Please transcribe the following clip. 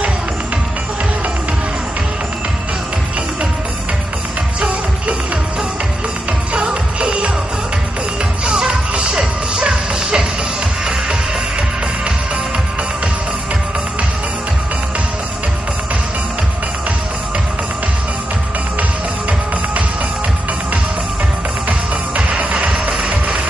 Follow me, follow me, Tokyo, Tokyo, Tokyo, Tokyo, Shake, shake, shake.